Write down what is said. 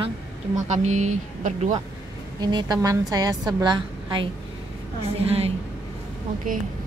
Cuma kami berdua. Ini teman saya sebelah. Hai. Say hi. Oke.